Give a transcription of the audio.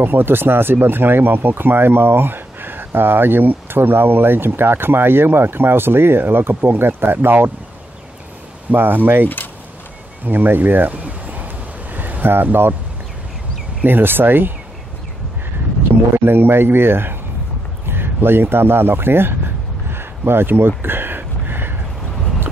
បងប្អូនទស្សនាស៊ីបិនថ្ងៃបងប្អូនខ្មែរមកយើងធ្វើដំណើរមកលេងចំការខ្មែរយើងបាទខ្មែរអូស្ត្រាលីឥឡូវកំពុងតែដោតបាទមែកវាដោតនេះឫស្សីជាមួយនឹងមែកវាឥឡូវយើងតាមដានដល់គ្នាបាទជាមួយ។